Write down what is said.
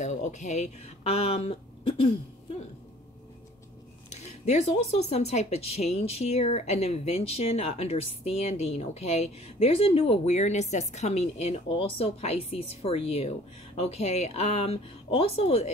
Okay. There's also some type of change here, an invention, an understanding, okay? There's a new awareness that's coming in also, Pisces, for you, okay? Also,